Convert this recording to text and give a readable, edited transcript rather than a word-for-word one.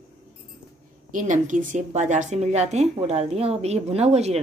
ये नमकीन सेब बाज़ार से मिल जाते हैं, वो डाल दिया। और ये भुना हुआ जीरा।